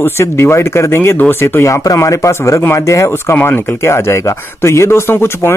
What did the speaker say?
उससे डिवाइड कर देंगे 2 से, तो यहाँ पर हमारे पास वर्ग माध्य है उसका मान निकल के आ जाएगा। तो ये दोस्तों कुछ पॉइंट।